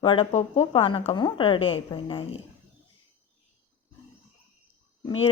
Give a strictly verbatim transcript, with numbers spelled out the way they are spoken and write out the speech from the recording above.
వడపప్పు పానకము రెడీ అయిపోయినాయి. మీరు.